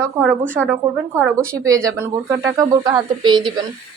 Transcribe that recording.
ঘরে বসে অর্ডার করবেন, ঘরে বসে পেয়ে যাবেন। বোরকার টাকা বোরকা হাতে পেয়ে দিবেন।